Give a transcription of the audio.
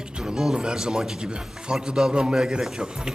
Durun oğlum her zamanki gibi. Farklı davranmaya gerek yok.